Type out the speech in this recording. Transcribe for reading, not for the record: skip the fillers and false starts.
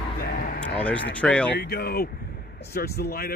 Oh, there's the trail. Oh, there you go. Starts to light up.